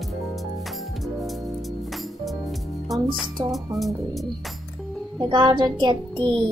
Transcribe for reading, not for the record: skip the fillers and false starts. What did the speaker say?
I'm still hungry. I gotta get the